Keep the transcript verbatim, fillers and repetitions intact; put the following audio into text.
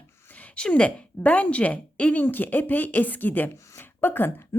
Şimdi bence evinki epey eskidi. Bakın.